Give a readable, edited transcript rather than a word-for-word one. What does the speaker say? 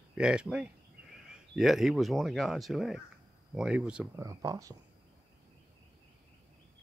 If you ask me. Yet he was one of God's elect. Well, he was an apostle.